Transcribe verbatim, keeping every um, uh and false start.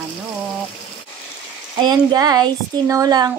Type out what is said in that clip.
Manok. Ayan guys, tinola ang